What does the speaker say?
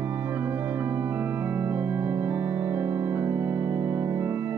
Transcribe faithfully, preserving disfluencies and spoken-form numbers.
(no speech)